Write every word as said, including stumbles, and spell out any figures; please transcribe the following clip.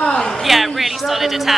Yeah, really solid attack.